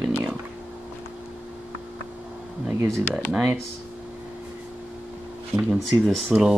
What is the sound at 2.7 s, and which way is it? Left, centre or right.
Speech, right.